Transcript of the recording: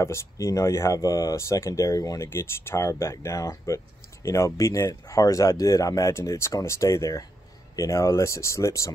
You have a secondary one to get your tire back down. But, you know, beating it hard as I did, I imagine it's going to stay there, you know, unless it slips.